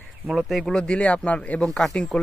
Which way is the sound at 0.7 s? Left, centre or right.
Centre.